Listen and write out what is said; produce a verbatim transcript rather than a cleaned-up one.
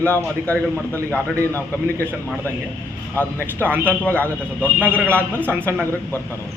ಜಿಲ್ಲಾ ಅಧಿಕಾರಿಗಳ ಮಟ್ಟದಲ್ಲಿ ಈಗ ಆಲ್ರೆಡಿ ನಾವು ಕಮ್ಯುನಿಕೇಷನ್ ಮಾಡ್ದಂಗೆ ಅದು ನೆಕ್ಸ್ಟ್ ಹಂತ ಹಂತವಾಗಿ ಆಗುತ್ತೆ ಸರ್. ದೊಡ್ಡ ನಗರಗಳಾದ್ಮೇಲೆ ಸಣ್ಣ ಸಣ್ಣ ನಗರಕ್ಕೆ ಬರ್ತಾರೆ ಅವರು.